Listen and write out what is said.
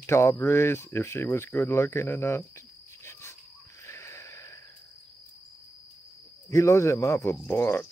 Tabriz if she was good looking enough. He loads him up with books.